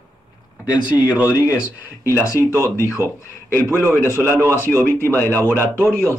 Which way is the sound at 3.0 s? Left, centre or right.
Right.